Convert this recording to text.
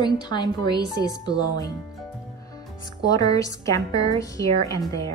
Springtime breeze is blowing. Squirrels scamper here and there.